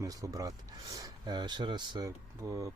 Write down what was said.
Смислу брати. Ще раз.